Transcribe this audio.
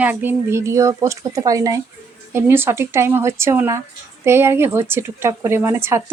একদিন video post করতে পারি নাই, এমনি সঠিক টাইমে হচ্ছেও না, তো এই আর কি হচ্ছে টুকটাক করে, মানে ছাত্র।